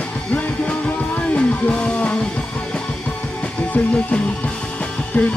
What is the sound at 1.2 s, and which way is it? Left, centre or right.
Music, left.